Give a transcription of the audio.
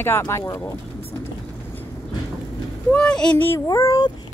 I got my horrible. What in the world?